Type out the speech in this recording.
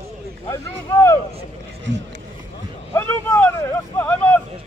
Ai luva! Ai luva ne, asma, ai ma.